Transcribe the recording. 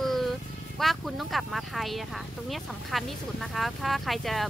ว่าคุณต้องกลับมาไทยนะคะตรงนี้สำคัญที่สุดนะคะ ถ้าใครจะ